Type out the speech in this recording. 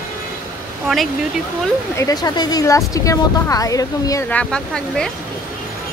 অনেক বিউটিফুল। এটার সাথে যে ইলাস্টিকের মতো এরকম ইয়ে রাবার থাকবে।